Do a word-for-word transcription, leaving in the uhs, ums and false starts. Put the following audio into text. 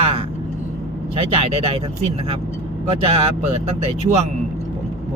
า ใช้จ่ายใด ๆ ทั้งสิ้นนะครับ ก็จะเปิดตั้งแต่ช่วงผม